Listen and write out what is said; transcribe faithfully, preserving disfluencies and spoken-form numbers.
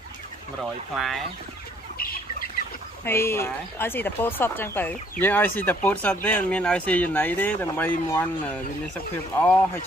មួយរយផ្លែ ហើយឲ្យស៊ីតែពោតសុទ្ធចឹងទៅ យើងឲ្យស៊ីតែពោតសុទ្ធទេអត់មានឲ្យស៊ីចំណីទេដើម្បីមាន់វាមានសុខភាពល្អហើយ។